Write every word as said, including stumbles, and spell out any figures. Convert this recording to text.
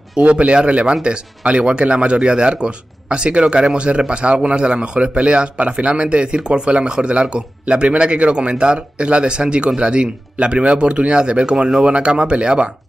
Hubo peleas relevantes, al igual que en la mayoría de arcos, así que lo que haremos es repasar algunas de las mejores peleas para finalmente decir cuál fue la mejor del arco. La primera que quiero comentar es la de Sanji contra Jin, la primera oportunidad de ver cómo el nuevo Nakama peleaba.